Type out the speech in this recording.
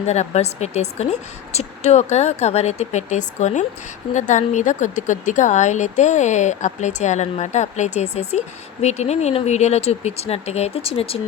Rubbers పెట్టేసుకొని చుట్టూ ఒక కవర్ అయితే పెట్టేసుకొని ఇంకా దాని మీద కొద్ది కొద్దిగా ఆయిల్ అయితే అప్లై చేయాలన్నమాట. అప్లై చేసేసి వీటిని నేను వీడియోలో చూపించినట్టుగా అయితే చిన్న చిన్న.